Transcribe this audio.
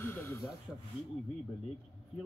Der Gewerkschaft GEW belegt.